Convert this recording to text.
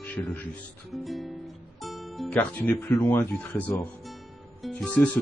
chez le juste. Car tu n'es plus loin du trésor. Tu sais ce